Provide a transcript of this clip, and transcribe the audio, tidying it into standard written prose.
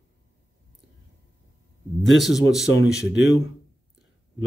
This is what Sony should do.